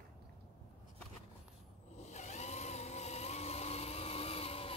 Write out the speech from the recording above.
(no speech)